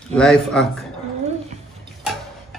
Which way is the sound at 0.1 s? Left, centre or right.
Centre.